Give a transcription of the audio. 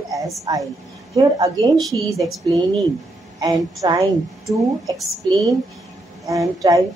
as I. Here again she is explaining and trying to explain and trying.